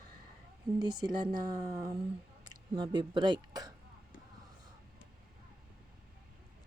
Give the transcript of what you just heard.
Hindi sila na nabe-break.